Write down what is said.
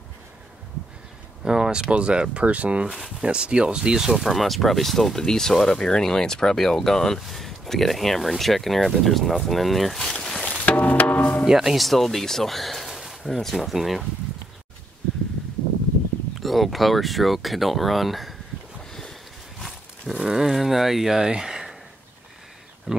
Oh, I suppose that person that steals diesel from us probably stole the diesel out of here anyway. It's probably all gone. Have to get a hammer and check in there. I bet there's nothing in there. Yeah, he stole diesel. That's nothing new. Oh, Power Stroke don't run. And I'm